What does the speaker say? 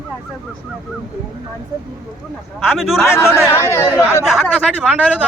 असं घोषणा देऊन देऊन माणसं दूर लोटू नका. आम्ही दूर नाही जात आहे. आमच्या हक्कासाठी भांडायला.